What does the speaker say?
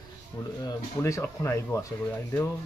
Police অখন আইব আশা করি, আইলেও।